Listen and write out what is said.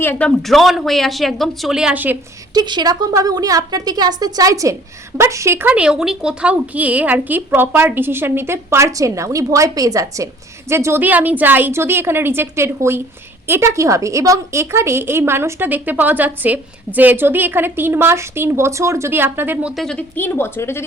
একদম ড্রন হয়ে আসে, একদম চলে আসে, ঠিক সেরকমভাবে উনি আপনার দিকে আসতে চাইছেন। বাট সেখানে উনি কোথাও গিয়ে আর কি প্রপার ডিসিশন নিতে পারছেন না। উনি ভয় পেয়ে যাচ্ছেন যে যদি আমি যাই, যদি এখানে রিজেক্টেড হই, এটা কি হবে? এবং এখানে এই মানুষটা দেখতে পাওয়া যাচ্ছে যে যদি এখানে 3 মাস 3 বছর, যদি আপনাদের মধ্যে যদি 3 বছর, এটা যদি